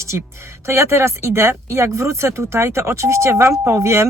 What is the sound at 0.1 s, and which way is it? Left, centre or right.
Speech, right.